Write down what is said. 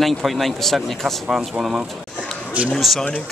9.9% Newcastle fans want him out. The new signing.